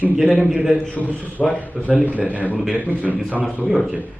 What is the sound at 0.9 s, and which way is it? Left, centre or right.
Speech, left.